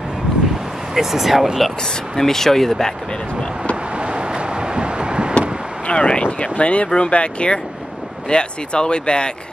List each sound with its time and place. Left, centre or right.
0.9 s speech: centre
2.1 s speech: centre
3.9 s vehicle: right
5.9 s speech: left